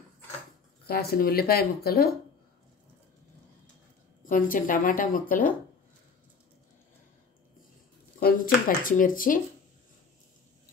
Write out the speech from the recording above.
కాసిన ఉల్లిపాయ ముక్కలు, కొంచెం టమాటా ముక్కలు, కొంచెం పచ్చిమిర్చి.